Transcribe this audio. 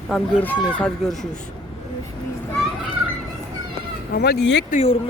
Tamam, görüşmeyiz. Hadi görüşürüz. Ama yiyek de yorum.